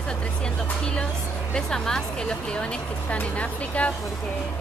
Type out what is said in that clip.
Pesa 300 kilos, pesa más que los leones que están en África porque